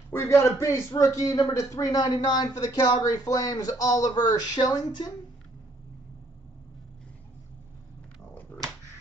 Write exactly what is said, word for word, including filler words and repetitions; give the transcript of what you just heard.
We've got a base rookie, number to three ninety-nine for the Calgary Flames, Oliver Kylington. Oliver.